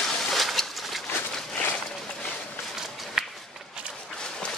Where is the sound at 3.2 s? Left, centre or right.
Centre.